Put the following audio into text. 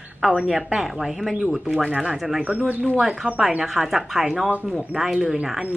เอาอันเนี้ยแปะไว้ให้มันอยู่ตัวนะ หลังจากนั้นก็นวดนวดเข้าไปนะคะ จากภายนอกหมวกได้เลยนะอัน